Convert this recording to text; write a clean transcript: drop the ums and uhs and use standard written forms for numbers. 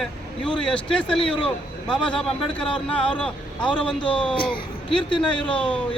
ಇವರು ಎಷ್ಟೇ ಸಲ ಇವರು ಬಾಬಾ ಸಾಹೇಬ್ ಅಂಬೇಡ್ಕರ್ ಅವ್ರನ್ನ ಅವರ ಒಂದು ಕೀರ್ತಿನ ಇವರು.